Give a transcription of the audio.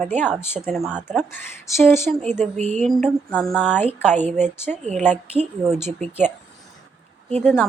മതി, ആവശ്യത്തിന് മാത്രം. ശേഷം ഇത് വീണ്ടും നന്നായി കൈവച്ച് ഇളക്കി യോജിപ്പിക്കുക. ഇത്.